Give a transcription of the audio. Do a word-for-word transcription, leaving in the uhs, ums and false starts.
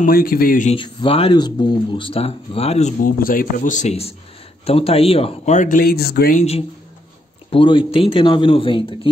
Tamanho que veio, gente, vários bulbos, tá? Vários bulbos aí pra vocês. Então tá aí, ó, Orglades Grand por oitenta e nove reais e noventa centavos. Quem